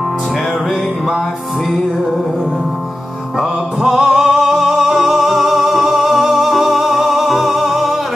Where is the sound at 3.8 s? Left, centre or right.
Centre.